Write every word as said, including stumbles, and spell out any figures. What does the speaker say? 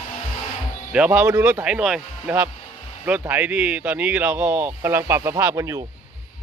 เดี๋ยวพามาดูรถไถหน่อยนะครับ รถไถที่ตอนนี้เราก็กำลังปรับสภาพกันอยู่